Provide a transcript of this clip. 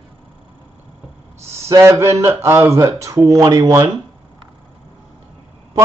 7 of 21.